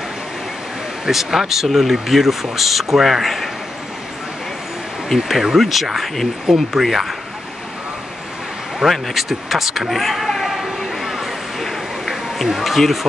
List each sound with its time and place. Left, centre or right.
1.0 s speech: centre
5.0 s speech: centre
8.7 s vehicle: centre
11.6 s a sound: centre